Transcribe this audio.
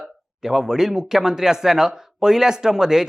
तेव्हा वडील मुख्यमंत्री असल्यानं पहिल्याच टर्ममध्ये.